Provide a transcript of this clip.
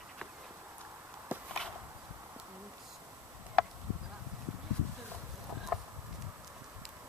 Goed zo.